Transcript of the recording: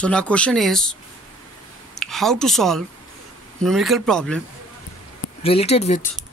So now question is how to solve numerical problem related with